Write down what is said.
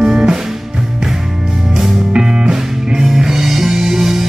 (no speech)